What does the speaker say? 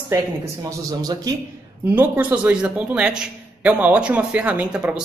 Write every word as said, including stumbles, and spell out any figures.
Técnicas que nós usamos aqui no curso azulejista ponto net. É uma ótima ferramenta para você.